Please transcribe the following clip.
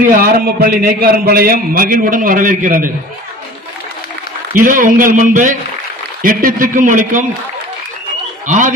ஆரம்ப பள்ளி நெய்க்காரன்பாளையம் மகிழ்வுடன் வரவேற்கிறது. இதோ உங்கள் முன்பு எட்டுத்துக்கும் ஒலிக்கும் ஆதி.